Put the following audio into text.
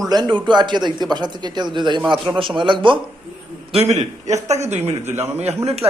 Line রুটও আটিয়া যাইতে বাসা থেকে আটিয়া যদি যাই মাত্র আমরা সময় লাগবো 2 মিনিট, 1 থেকে 2 মিনিট দিলাম আমি, 1 মিনিট।